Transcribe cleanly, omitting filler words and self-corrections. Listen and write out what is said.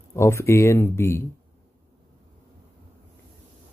Of A and B.